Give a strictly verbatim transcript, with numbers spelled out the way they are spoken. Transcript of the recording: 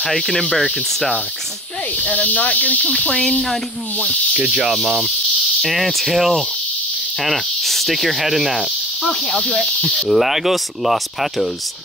Hiking in Birkenstocks. That's right, and I'm not gonna complain, not even once. Good job, Mom. Ant Hill. Hannah, stick your head in that. Okay, I'll do it. Lagos Los Patos.